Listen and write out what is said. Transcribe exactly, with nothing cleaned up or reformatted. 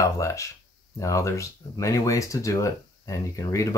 Lash. Now there's many ways to do it, and you can read about